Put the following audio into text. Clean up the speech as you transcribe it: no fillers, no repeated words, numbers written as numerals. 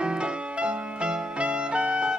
(no speech)